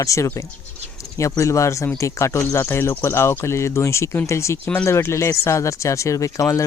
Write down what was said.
800 रुपये. यापुढील बाजार समिती काटोल जात आहे. लोकल आवक आलेली 200 क्विंटलची. किमान दर भेटलेले आहे 6400 रुपये, कमाल दर.